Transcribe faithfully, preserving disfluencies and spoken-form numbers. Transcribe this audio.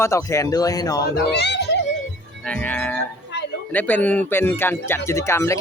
ต่อแขนด้วยให้น้องด้วย นะฮะ อันนี้เป็นเป็นการจัดกิจกรรมเ